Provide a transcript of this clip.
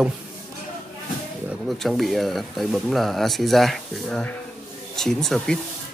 Cũng được trang bị tay bấm là Aceza với 9 speed.